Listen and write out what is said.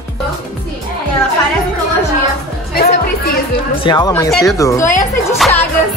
Sim. Ela parasitologia. Vê se eu preciso. Tem aula amanhã cedo? Doença de Chagas.